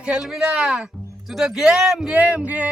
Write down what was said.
খেলবি না, তুই তো game game game.